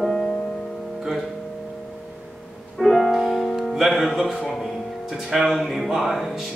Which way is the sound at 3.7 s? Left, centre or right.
Centre.